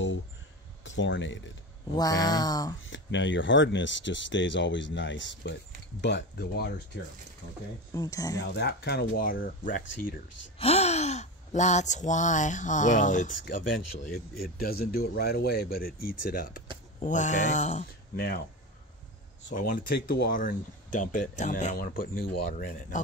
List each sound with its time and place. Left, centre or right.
0.8 s speech: left
2.0 s a sound: centre
2.8 s speech: left
7.9 s a sound: centre
8.5 s speech: left
14.4 s speech: left
16.0 s speech: left
16.3 s speech: left
19.7 s speech: left